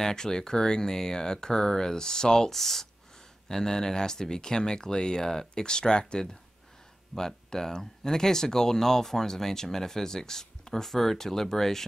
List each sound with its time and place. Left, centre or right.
0.0 s speech: centre